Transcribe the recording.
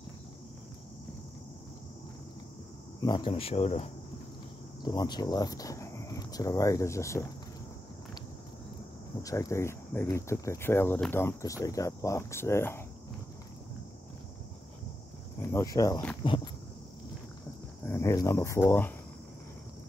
I'm not going to show the one to the left. To the right is just a, looks like they maybe took their trailer to dump because they got blocks there. And no trailer. And here's number 4.